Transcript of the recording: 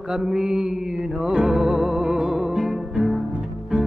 Camino.